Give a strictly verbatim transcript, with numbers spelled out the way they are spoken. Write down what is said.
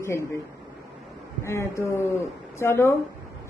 খেলবে। তো চলো।